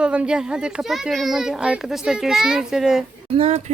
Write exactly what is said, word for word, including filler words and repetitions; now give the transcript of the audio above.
Alalım gel hadi, kapatıyorum hadi. Arkadaşlar, görüşmek üzere. Ne yapıyorsun?